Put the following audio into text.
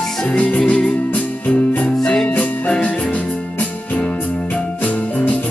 Sing, sing your praise.